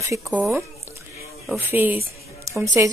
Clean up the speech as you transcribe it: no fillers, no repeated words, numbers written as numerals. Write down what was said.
Ficou. Eu fiz, como vocês